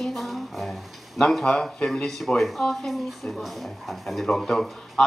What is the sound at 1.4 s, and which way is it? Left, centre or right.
Speech, centre.